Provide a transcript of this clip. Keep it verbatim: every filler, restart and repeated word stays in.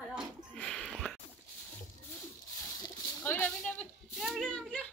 خب بیا بیا بیا بیا بیا.